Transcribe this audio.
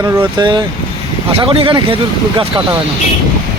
রয়েছে। আশা করি এখানে খেজুর গাছ কাটা হয় না।